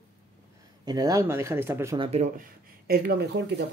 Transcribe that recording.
En el alma dejar a esta persona, pero es lo mejor que te ha